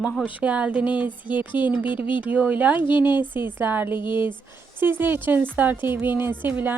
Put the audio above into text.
Hoş geldiniz. Yepyeni bir videoyla yine sizlerleyiz. Sizler için Star TV'nin sevilen